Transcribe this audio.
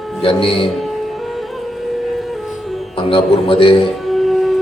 ज्यांनी अंगापूरमध्ये.